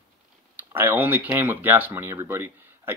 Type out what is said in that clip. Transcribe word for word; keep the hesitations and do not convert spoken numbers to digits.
I only came with gas money, everybody. I